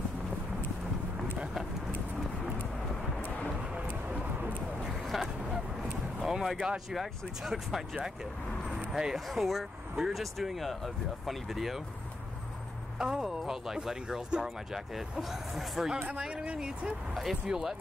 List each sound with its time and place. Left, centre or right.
3.7 s vehicle: right
5.0 s vehicle: centre
6.9 s speech: centre
13.0 s speech: centre
16.2 s speech: centre
17.1 s speech: centre